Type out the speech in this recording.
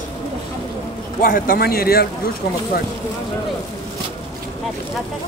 واحد 8 ريال، جوج 15.